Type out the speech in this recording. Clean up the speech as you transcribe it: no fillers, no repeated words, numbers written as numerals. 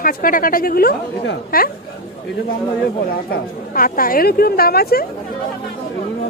কাঁচ কাটা কাটা যেগুলো? এটা? হ্যাঁ। এটা তো আমরা ইয়ে বলে আটা। আতা, এগুলো কিরকম দাম আছে? এগুলো।